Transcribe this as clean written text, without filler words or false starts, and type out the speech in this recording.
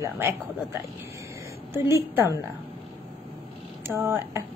এখনো তাই। তো লিখতাম না। তো।